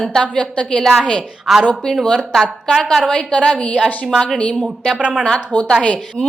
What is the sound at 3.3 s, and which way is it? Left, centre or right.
Speech, left.